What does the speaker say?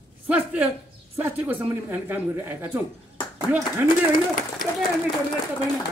स्वास्थ्यको सम्बन्धमा हामी काम गरेर आएका छौँ। यो हामीले होइन, तपाईँहरूले गरेर तपाईँले।